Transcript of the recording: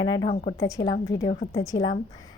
ঢং করতেছিলাম, ভিডিও করতেছিলাম।